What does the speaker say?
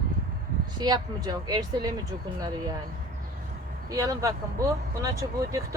Şey yapmayacak, erselemeyecek bunları yani. Diyelim bakın bu. Buna çubuğu diktim.